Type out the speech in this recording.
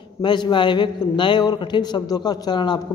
मैं इसमें आए हुए नए और कठिन शब्दों का उच्चारण आपको।